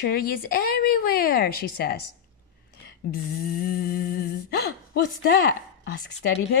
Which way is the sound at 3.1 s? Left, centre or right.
Left.